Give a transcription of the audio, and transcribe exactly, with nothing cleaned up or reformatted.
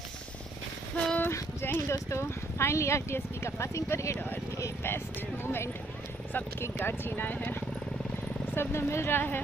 तो जय हिंद दोस्तों, फाइनली आज D S P का पासिंग परेड और ये बेस्ट मोमेंट, सबके गार्जियन आए हैं, सब ने मिल रहा है।